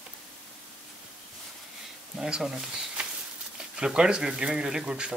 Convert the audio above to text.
Nice one it is. Flipkart is giving really good stuff.